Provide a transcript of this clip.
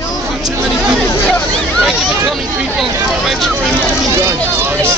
Not too many people. Thank you for coming, people. Thanks very much.